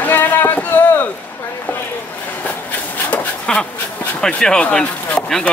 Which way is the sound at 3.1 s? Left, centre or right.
Centre.